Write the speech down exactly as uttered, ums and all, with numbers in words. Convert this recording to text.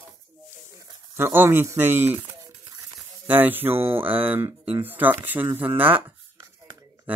So obviously there's your um, instructions and that.